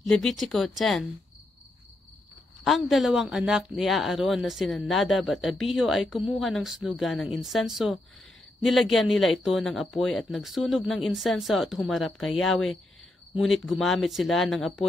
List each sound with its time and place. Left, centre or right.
0.0 s speech: centre
2.6 s speech: centre